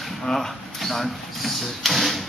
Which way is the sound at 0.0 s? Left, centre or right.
Centre.